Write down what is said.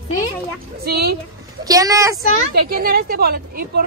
¿Sí? Sí. ¿Quién es? ¿De quién era este boleto? ¿Y por